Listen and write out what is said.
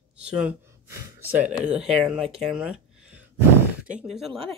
So, sorry, there's a hair on my camera. Dang, there's a lot of